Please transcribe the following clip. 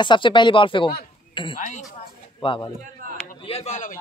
सबसे पहली बॉल फेंको। वाह वाह।